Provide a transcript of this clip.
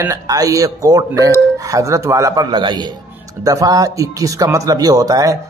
NIA court ने हजरत वाला पर लगाई है। दफ़ा 21 का मतलब ये होता है।